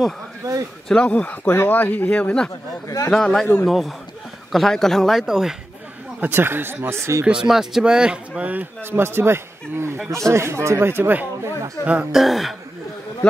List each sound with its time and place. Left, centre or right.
0.8 s a man's voice: centre
5.2 s a man's voice: centre
6.2 s speech: right
7.2 s speech: centre
9.0 s speech: right
10.0 s speech: right; by 12.1 s centre
12.1 s a man's voice: centre